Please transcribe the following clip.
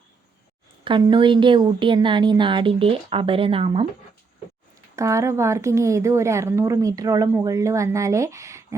കണ്ണൂരിന്റെ ഊട്ടി എന്നാണ് ഈ നാടിന്റെ അപരനാമം. കാറ് പാർക്കിംഗ് ചെയ്ത് ഒരു 600 മീറ്ററോളം മുകളിൽ വന്നാലേ.